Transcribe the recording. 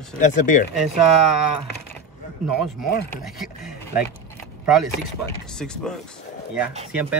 That's a beer. It's no, it's more. Like probably $6. $6. Yeah, 100 pesos.